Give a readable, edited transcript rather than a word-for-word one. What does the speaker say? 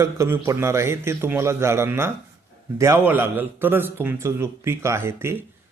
कमी पडणार आहे, ते तुम्हाला झाडांना द्यावं लागेल, तरच तुमचं जो पीक आहे ते.